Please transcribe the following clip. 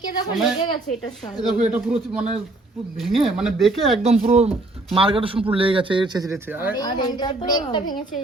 দেখো লেগে গেছে এটার সঙ্গে। দেখো এটা পুরো মানে পুরো ভেঙে মানে বেঁকে একদম পুরো মার্কেটের সঙ্গে পুরো লেগে গেছে, এর ছেঁচড়েছে। আর এটা ব্রেকটা ভেঙেছে।